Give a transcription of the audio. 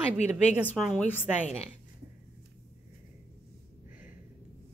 Might be the biggest room we've stayed in.